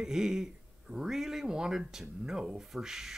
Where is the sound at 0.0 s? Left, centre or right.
Centre.